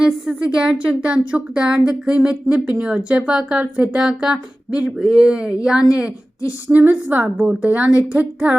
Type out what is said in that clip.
Sizi gerçekten çok değerli, kıymetli biliyor. Cefakar, fedakar bir yani dişlimiz var burada. Yani tek taraf.